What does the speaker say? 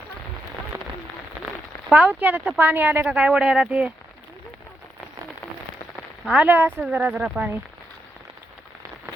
पाऊस की आता पाणी आले का काय ओढ्याला? ते आलं असं जरा जरा पाणी.